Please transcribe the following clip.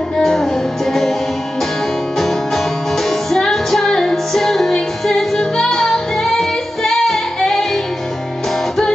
Another day. 'Cause I'm trying to make sense of all they say, but